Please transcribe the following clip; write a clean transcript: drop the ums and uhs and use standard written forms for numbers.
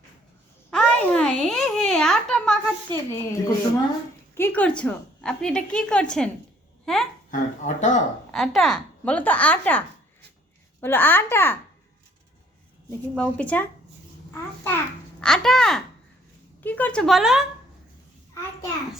আয় হায়, এ হে আটা মাখাচ্ছে রে। কি করছো মা? কি করছো আপনি? এটা কি করছেন? হ্যাঁ। হ্যাঁ, আটা। আটা বলো তো, আটা বলো, আটা। দেখি বাবু পিছা। আটা। আটা কি করছো বলো? আটা।